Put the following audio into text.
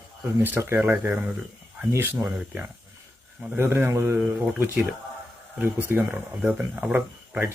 ഒരു മിസ്റ്റർ കേരളയൊക്കെ ആയിരുന്ന ഒരു അനീഷ് എന്ന് പറഞ്ഞ വ്യക്തിയാണ്. അദ്ദേഹത്തിന് ഞങ്ങൾ ഫോർട്ട് കൊച്ചിയിൽ ഒരു ഗുസ്തി കേന്ദ്രമുണ്ട്. അദ്ദേഹത്തിന് അവിടെ പ്രാക്ടീസ്.